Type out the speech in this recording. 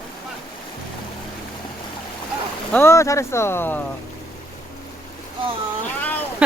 어, 잘했어.